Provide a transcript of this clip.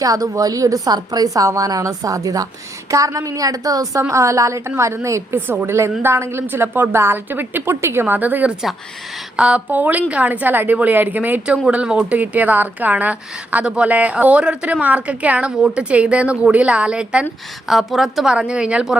അത് വലിയൊരു സർപ്രൈസ് ആവാനാണ് സാധ്യത. കാരണം ഇനി അടുത്ത ദിവസം ലാലേട്ടൻ വരുന്ന എപ്പിസോഡിൽ എന്താണെങ്കിലും ചിലപ്പോൾ ബാലറ്റ് വെട്ടിപ്പൊട്ടിക്കും, അത് തീർച്ച. പോളിംഗ് കാണിച്ചാൽ അടിപൊളിയായിരിക്കും. ഏറ്റവും കൂടുതൽ വോട്ട് കിട്ടിയത് ആർക്കാണ്, അതുപോലെ ഓരോരുത്തരും ആർക്കൊക്കെയാണ് വോട്ട് ചെയ്തതെന്ന് കൂടി ലാലേട്ടൻ പുറത്ത് പറഞ്ഞു കഴിഞ്ഞാൽ.